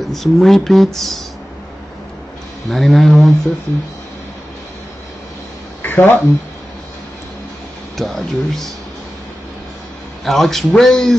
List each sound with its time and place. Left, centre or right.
0.0 s speech: centre
2.7 s speech: centre
5.8 s a sound: left
8.0 s speech: centre
10.2 s speech: centre